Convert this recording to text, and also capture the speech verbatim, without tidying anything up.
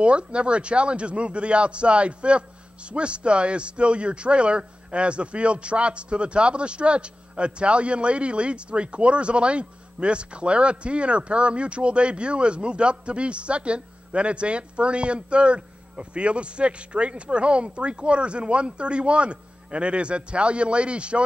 Fourth, Never a Challenge has moved to the outside fifth. Swista is still your trailer as the field trots to the top of the stretch. Italian Lady leads three quarters of a length. Miss Clara T in her parimutuel debut has moved up to be second. Then it's Aunt Fernie in third. A field of six straightens for home, three quarters in one thirty-one. And it is Italian Lady showing.